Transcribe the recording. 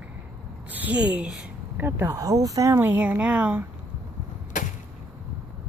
Jeez, got the whole family here now.